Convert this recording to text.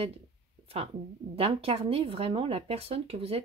enfin, d'incarner vraiment la personne que vous êtes.